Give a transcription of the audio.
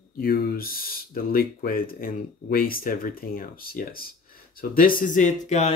use the liquid and waste everything else. Yes. So this is it, guys.